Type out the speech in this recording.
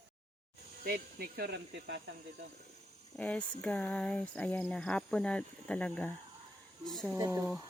Ted, picture ram ti pasang dito. Yes guys, ayan na, hapon na talaga. So,